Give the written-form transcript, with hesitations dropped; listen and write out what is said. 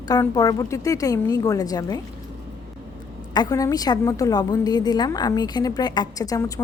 কারণ পরবর্তীতে এটা এমনিই গলে যাবে। এখন আমি স্বাদ মতো লবণ দিয়ে দিলাম। আমি এখানে প্রায় 1 চা চামচ।